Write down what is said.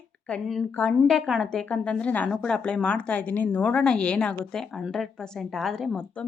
ಕಂಡೇ ಕಾಣುತ್ತೆ. ಯಾಕಂತಂದರೆ ನಾನು ಕೂಡ ಅಪ್ಲೈ ಮಾಡ್ತಾ ಇದ್ದೀನಿ. ನೋಡೋಣ ಏನಾಗುತ್ತೆ. 100% ಆದರೆ ಮತ್ತೊಮ್ಮೆ.